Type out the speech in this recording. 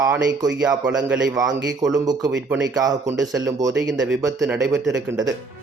ஆனை கொய்யா பழங்களை வாங்கி கொழும்புக்கு விற்பனைக்காக கொண்டு செல்லும் போதே இந்த விபத்து நடைபெற்றிருக்கின்றது.